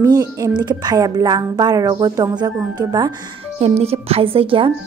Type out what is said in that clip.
Emni khe phaiya bwla ang bara rogo tongjago hwnkhe ba emni khe phaijakya.